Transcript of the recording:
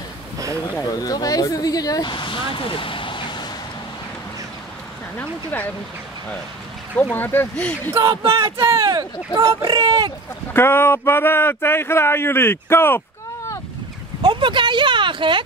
Even kijken. Toch even weer. Maarten. Nou, nou moeten wij roepen. Kom Maarten. Kom Maarten! Kom Rick! Kom mannen, tegenaan jullie! Kom! Kom! Op elkaar jagen, hè?